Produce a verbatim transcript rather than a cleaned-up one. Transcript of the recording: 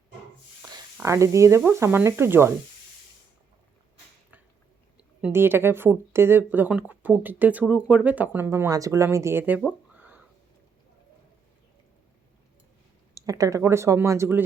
আর দিয়ে দেবো সামান্য একটু জল। দিয়ে এটাকে ফুটতে যখন ফুটতে শুরু করবে তখন আমার মাছগুলো আমি দিয়ে দেবো। একটা একটা করে সব মাছগুলো।